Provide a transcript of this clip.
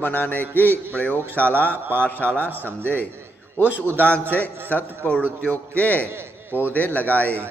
बनाने की प्रयोगशाला पाठशाला समझे। उस उद्यान से सत्प्रवृत्तियों के पौधे लगाए।